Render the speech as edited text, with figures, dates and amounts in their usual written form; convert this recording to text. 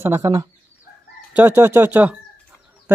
Sana khana. Cho, cho, cho, cho.